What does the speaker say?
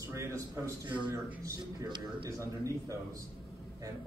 Serratus posterior superior is underneath those, and